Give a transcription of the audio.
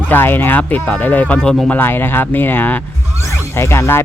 ใจนะครับ ติดต่อได้เลย control พวงมาลัยนะครับ นี่นะฮะ ใช้การได้